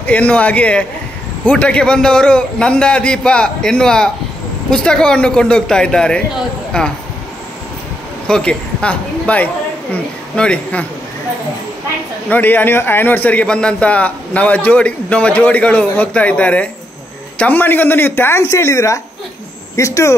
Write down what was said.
ಎನ್ನುವ ಹಾಗೆ ಊಟಕ್ಕೆ ಬಂದವರು ನಂದಾದೀಪ ಎನ್ನುವ ಪುಸ್ತಕವನ್ನು ಕೊಂಡೋಗ್ತಾ ಇದ್ದಾರೆ. ಹಾಂ, ಓಕೆ, ಹಾಂ, ಬಾಯ್. ನೋಡಿ, ಹಾಂ ನೋಡಿ, ಆ್ಯನಿವರ್ಸರಿಗೆ ಬಂದಂಥ ನವ ಜೋಡಿಗಳು ಹೋಗ್ತಾ ಇದ್ದಾರೆ. ಚಮ್ಮನಿಗೊಂದು ನೀವು thanks ಹೇಳಿದಿರಾ ಇಷ್ಟು.